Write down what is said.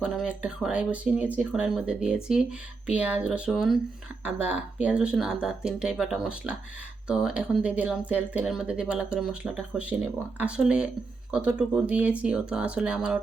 এখন আমি একটা কড়াই বসিয়ে নিয়েছি। কড়াইয়ের মধ্যে দিয়েছি পেঁয়াজ, রসুন, আদা, পেঁয়াজ রসুন আদা তিনটাই বাটা মশলা। তো এখন দিয়ে দিলাম তেল। তেলের মধ্যে দিয়ে ভালো করে মশলাটা কষিয়ে নেব। আসলে কতটুকু দিয়েছি ও তো আসলে আমার।